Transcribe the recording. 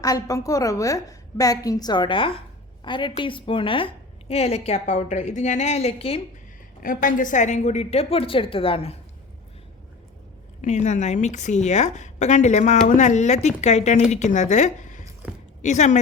അല്പം കുറവ് baking soda, അര ടീസ്പൂണ് ഏലക്ക പൗഡർ. ഇത് ഞാൻ ഏലക്കയും പഞ്ചസാരയും കൂടിയിട്ട് പൊടിച്ചെടുത്തതാണ്. ഇനി നന്നായി മിക്സ് ചെയ്യുക. ഇപ്പോൾ കണ്ടില്ലേ, മാവ് നല്ല തിക്കായിട്ടാണ് ഇരിക്കുന്നത്. ഈ സമയത്ത്.